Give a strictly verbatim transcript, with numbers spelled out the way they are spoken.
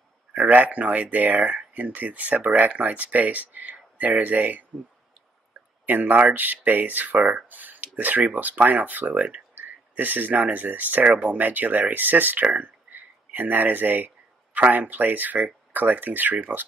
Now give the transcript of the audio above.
Arachnoid there, into the subarachnoid space, there is a enlarged space for the cerebral spinal fluid. This is known as the cerebromedullary cistern, and that is a prime place for collecting cerebral